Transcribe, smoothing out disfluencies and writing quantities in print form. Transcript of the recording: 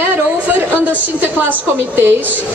Over aan de Sinterklaascomité's.